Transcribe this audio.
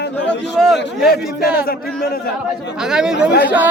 Team manager, team manager. আগামী ভবিষ্যৎ।